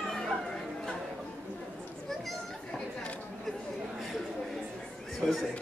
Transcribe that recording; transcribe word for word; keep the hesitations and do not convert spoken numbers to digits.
Sose.